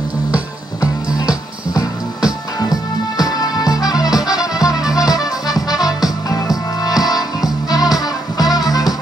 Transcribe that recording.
(no speech)